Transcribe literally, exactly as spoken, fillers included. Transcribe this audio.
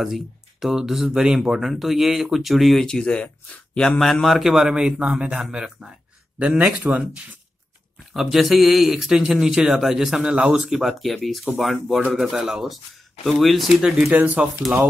तो this is very important. तो ये कुछ जुड़ी हुई चीजें हैं, या म्यांमार के बारे में इतना हमें ध्यान में रखना है। Then next one, अब जैसे ये एक्सटेंशन नीचे जाता है, जैसे हमने लाओस की बात की अभी, इसको बॉर्डर करता है लाओस, तो we'll see the details of Laos.